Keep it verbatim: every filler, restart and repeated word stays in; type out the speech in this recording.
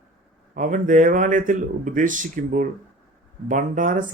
അവൻ ദേവാലയത്തിൽ ഉപദേശിക്കുമ്പോൾ ഭണ്ഡാര.